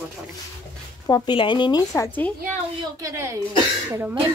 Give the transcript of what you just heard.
पप्पीलाई नि साँच्ची। यहाँ उयो के अरे। हेरौँ।